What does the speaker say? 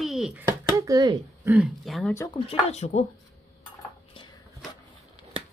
흙을 양을 조금 줄여주고.